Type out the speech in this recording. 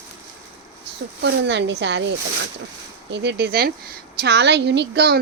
Super ఉందండి శారీ అయితే మాత్రం. ఇది డిజైన్ చాలా యూనిక్గా.